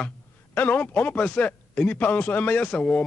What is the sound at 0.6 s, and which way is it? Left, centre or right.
Speech, left.